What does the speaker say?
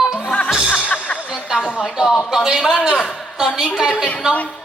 เรียนตำหอยดอง ตอนนี้ เป็นไงบ้างอะ ตอนนี้กลายเป็นน้อง